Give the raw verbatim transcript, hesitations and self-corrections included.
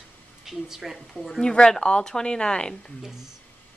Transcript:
Jean Stratton Porter. You've read all twenty-nine. Yes.